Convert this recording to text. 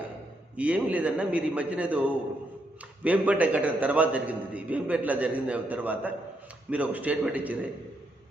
ఏమి లేదన్నా, మీరు ఈ మధ్యన ఏదో వేంపేట ఘటన తర్వాత జరిగింది, ఇది వేంపేటలో జరిగిన తర్వాత మీరు ఒక స్టేట్మెంట్ ఇచ్చారే.